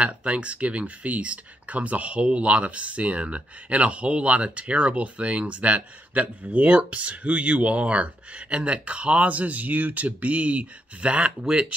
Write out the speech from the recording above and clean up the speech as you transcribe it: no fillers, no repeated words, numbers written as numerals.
That Thanksgiving feast comes a whole lot of sin and a whole lot of terrible things that warps who you are and that causes you to be that which